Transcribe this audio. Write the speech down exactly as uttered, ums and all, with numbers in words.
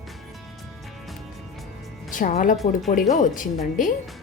చాలా పొడి పొడిగా వచ్చిందండి.